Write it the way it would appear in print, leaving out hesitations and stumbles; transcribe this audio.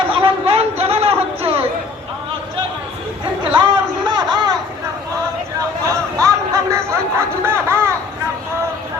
আমন্ত্রণ জানানো হচ্ছে। ইনকিলাব জিন্দাবাদ, বাম কংগ্রেস ঐক্য জিন্দাবাদ।